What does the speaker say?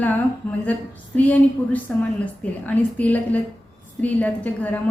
म्हणजे जर स्त्री आणि पुरुष समान नसतील आणि स्त्रीला तिच्या घरामध्ये.